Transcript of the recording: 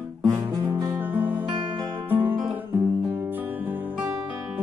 Portaci la luce.